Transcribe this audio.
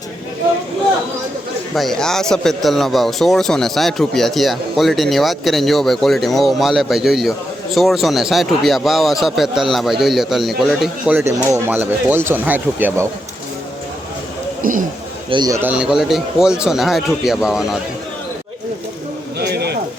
ભાઈ, આ સફેદ તલનો ભાવ 1660 રૂપિયા થયા. ક્વોલિટીની વાત કરીને જો ભાઈ, ક્વોલિટીમાં ઓવો માલે ભાઈ, જોઈ લો. 1660 રૂપિયા ભાવ આ સફેદ તલના ભાઈ. જોઈ લો તલની ક્વોલિટી, ક્વોલિટીમાં ઓવો માલે ભાઈ. 1660 રૂપિયા ભાવ. જોઈ લો તલની ક્વોલિટી, 1660 રૂપિયા ભાવવાનો હતો.